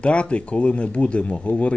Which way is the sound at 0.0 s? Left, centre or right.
Left.